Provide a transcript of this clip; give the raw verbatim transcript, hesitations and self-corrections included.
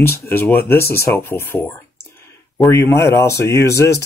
Is what this is helpful for. Where you might also use this.